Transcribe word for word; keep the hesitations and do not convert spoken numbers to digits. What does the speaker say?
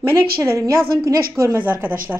Menekşelerim yazın güneş görmez arkadaşlar.